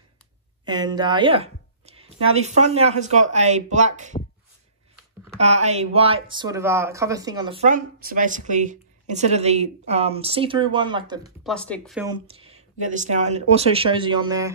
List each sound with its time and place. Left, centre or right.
0.7 s a woman's voice: centre
5.4 s a woman's voice: right
11.4 s speech: centre
12.1 s a woman's voice: centre